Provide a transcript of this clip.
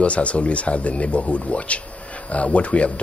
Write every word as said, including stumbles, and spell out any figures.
Lagos has always had the neighborhood watch. Uh, what we have done.